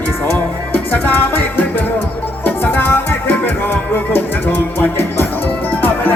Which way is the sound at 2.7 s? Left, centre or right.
Left.